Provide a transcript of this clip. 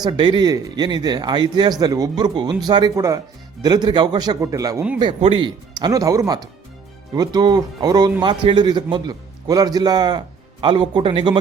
Dairy ಏನಿದೆ, ಆ ಇತಿಹಾಸದಲ್ಲಿ ಒಬ್ಬರು ಒಂದು ಸಾರಿ ಕೂಡ ದಲಿತರಿಗೆ ಅವಕಾಶ ಕೊಟ್ಟಿಲ್ಲ, ಒಮ್ಮೆ ಕೊಡಿ ಅನ್ನೋದು ಅವ್ರ ಮಾತು. ಇವತ್ತು ಅವರು ಒಂದು ಮಾತು ಹೇಳಿದ್ರು ಇದಕ್ಕೆ ಮೊದಲು, ಕೋಲಾರ ಜಿಲ್ಲಾ ಹಾಲು ಒಕ್ಕೂಟ ನಿಗಮ.